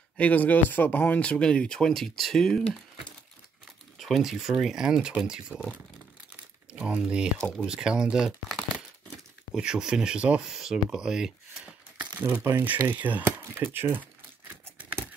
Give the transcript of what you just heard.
Hey guys and girls, fell behind, so we're going to do 22, 23 and 24 on the Hot Wheels calendar, which will finish us off. So we've got another Bone Shaker picture.